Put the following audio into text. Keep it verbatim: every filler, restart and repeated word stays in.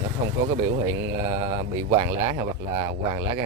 Nó không có cái biểu hiện bị vàng lá hoặc là vàng lá.